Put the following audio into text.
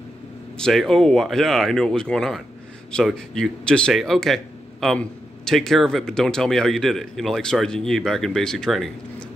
Say, oh, yeah, I knew what was going on. So you just say, okay, take care of it, but don't tell me how you did it. You know, like Sergeant Yee back in basic training.